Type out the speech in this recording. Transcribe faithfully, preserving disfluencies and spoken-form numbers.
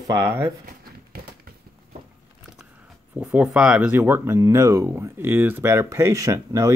Five. Four, four, five. Is he a workman? No. Is the batter patient? No.